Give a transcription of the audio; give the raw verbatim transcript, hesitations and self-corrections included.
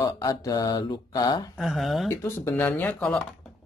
Ada luka, Aha. itu sebenarnya kalau.